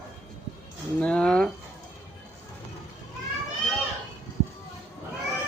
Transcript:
ના.